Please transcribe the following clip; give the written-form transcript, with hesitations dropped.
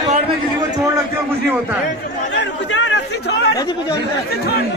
में किसी को चोट लगती है और कुछ नहीं होता है।